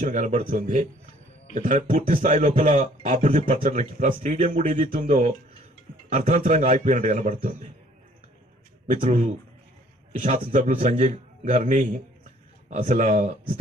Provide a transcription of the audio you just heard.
కనబడుతుంది. దాని పూర్తి స్థాయి లోపల అభివృద్ధి పరచడానికి ఇప్పుడు ఆ స్టేడియం కూడా ఏదైతుందో అర్థాంతరంగా ఆగిపోయినట్టు కనబడుతుంది. మిత్రులు శాసనసభ్యులు సంజయ్ గారిని అసలు.